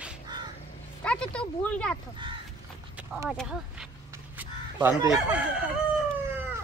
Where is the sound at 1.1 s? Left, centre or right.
Centre.